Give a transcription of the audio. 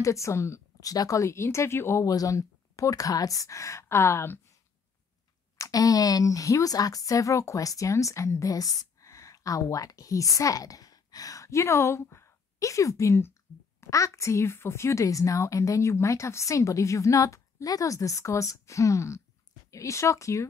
Some, should I call it interview, or was on podcasts, and he was asked several questions, and this are what he said. You know, if you've been active for a few days now, and then you might have seen, but if you've not, let us discuss. It shock you.